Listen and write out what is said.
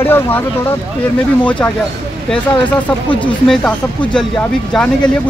और वहाँ से थोड़ा पैर में भी मोच आ गया, पैसा वैसा सब कुछ उसमें ही था, सब कुछ जल गया। अभी जाने के लिए।